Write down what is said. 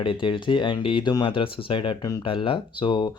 ತಿಳಿಸಿ. ಆ್ಯಂಡ್ ಇದು ಮಾತ್ರ ಸುಸೈಡ್ ಅಟೆಂಪ್ಟ್ ಅಲ್ಲ. ಸೊ.